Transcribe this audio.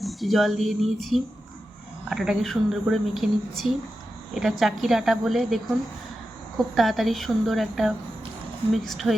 জল দিয়ে নিয়েছি, আটাটাকে সুন্দর করে মেখে নিচ্ছি। এটা চাকির আটা বলে দেখুন খুব তাড়াতাড়ি সুন্দর একটা মিক্সড হয়ে।